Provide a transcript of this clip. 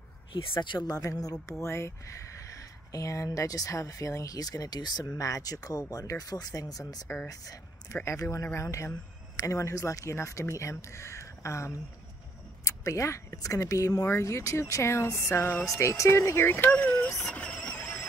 He's such a loving little boy, and I just have a feeling he's going to do some magical, wonderful things on this earth for everyone around him, anyone who's lucky enough to meet him. But yeah, it's going to be more YouTube channels, so stay tuned. Here he comes.